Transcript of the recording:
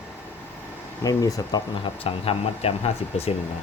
ไม่มีสต็อกนะครับ สั่งทำมัดจำ50%นะ